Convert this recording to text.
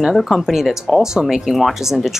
Another company that's also making watches in Detroit.